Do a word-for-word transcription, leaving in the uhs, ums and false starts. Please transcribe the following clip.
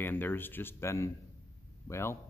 And there's just been, well,